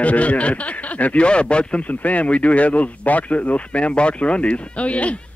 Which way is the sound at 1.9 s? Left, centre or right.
Left.